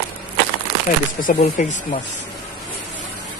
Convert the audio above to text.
Ay, disposable face mask.